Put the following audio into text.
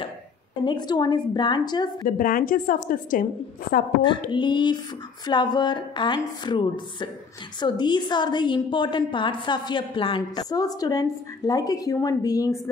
The next one is branches. The branches of the stem support leaf, flower and fruits. So these are the important parts of a plant. So students, like a human beings,